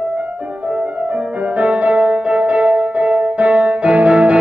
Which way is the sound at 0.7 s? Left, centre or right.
Right.